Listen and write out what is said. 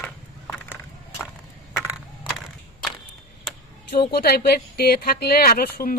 চৌকো টাইপের ট্রে থাকলে আরো সুন্দর।